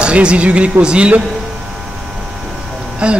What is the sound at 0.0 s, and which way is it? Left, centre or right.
Speech, right.